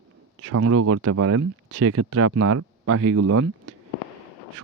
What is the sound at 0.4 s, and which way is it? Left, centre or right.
Speech, right.